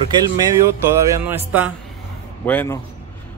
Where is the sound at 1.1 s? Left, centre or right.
Centre.